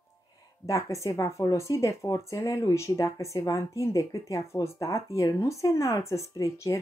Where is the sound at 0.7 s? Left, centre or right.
Left.